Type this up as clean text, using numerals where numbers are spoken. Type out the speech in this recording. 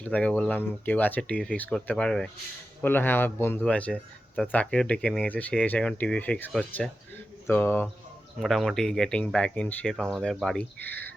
তাকে বললাম কেউ আছে টিভি ফিক্স করতে পারবে? বললো হ্যাঁ আমার বন্ধু আছে। তো তাকেও ডেকে নিয়েছে, সে এসে এখন টিভি ফিক্স করছে। তো মোটামুটি getting back in shape আমাদের বাড়ি।